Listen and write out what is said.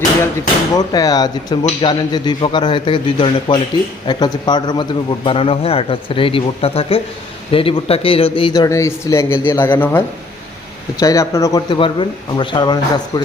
Gypsum board. Gypsum board জানেন যে দুই প্রকার হয়ে থাকে, দুই ধরনের কোয়ালিটি। একটা হচ্ছে পাউডারের মাধ্যমে বোর্ড বানানো হয়, আর একটা হচ্ছে রেডি বোর্ডটা থাকে। রেডি বোর্ডটাকে এই ধরনের স্টিল অ্যাঙ্গেল দিয়ে লাগানো হয়। তো চাইলে আপনারা করতে পারবেন। আমরা সারা বাংলাদেশে কাজ করে।